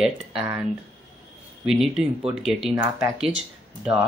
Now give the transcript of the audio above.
Get, and we need to import get in our package dot.